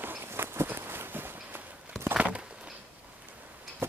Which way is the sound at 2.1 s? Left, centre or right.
Right.